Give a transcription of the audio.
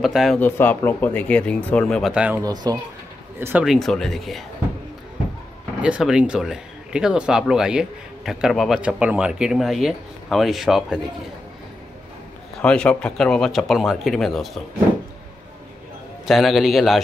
बताया हूँ दोस्तों आप लोगों को, देखिए रिंग सोल में बताया हूँ दोस्तों, ये सब रिंग सोल है, देखिए ये सब रिंग सोल है। ठीक है दोस्तों, आप लोग आइए ठक्कर बाबा चप्पल मार्केट में आइए, हमारी शॉप है। देखिए हमारी शॉप ठक्कर बाबा चप्पल मार्केट में है दोस्तों, चाइना गली के लास्ट।